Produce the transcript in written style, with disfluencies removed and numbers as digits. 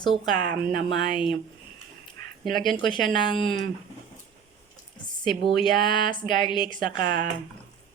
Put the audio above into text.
Suka na may nilagyan ko siya ng sibuyas, garlic, saka